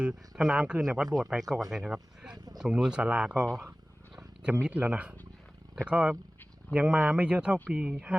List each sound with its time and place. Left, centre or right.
0.0 s speech: centre
2.3 s a sound: right
2.6 s speech: centre
4.4 s speech: centre